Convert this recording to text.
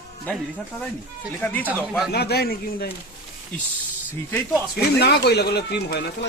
দেয়নি, লেখাটা দেয়নি, লেখা দিয়েছে তো? না, দেয়নি, ক্রিম দেয়নি। ইস, সেইটাই তো আসল। ক্রিম না কইলা, কইলা ক্রিম হয় না।